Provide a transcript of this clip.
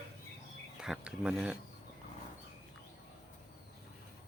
ถักขึ้นมานะฮะ